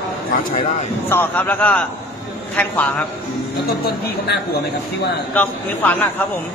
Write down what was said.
คว้าชัยได้ ศอกครับแล้วก็แข้งขวาครับ แล้วต้นพี่เขาน่ากลัวไหมครับที่ว่า ก็มีขวาหนักครับผม